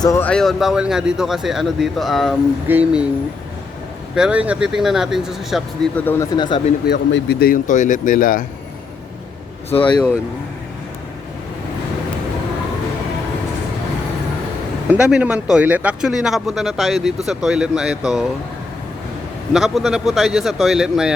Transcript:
So ayun, bawal nga dito kasi ano dito, gaming. Pero yun nga, titingnan natin sa shops dito daw na sinasabi ni Kuya kung may bidet yung toilet nila. So ayun. Ang dami naman toilet. Actually, nakapunta na tayo dito sa toilet na ito. Nakapunta na po tayo dyan sa toilet na yan.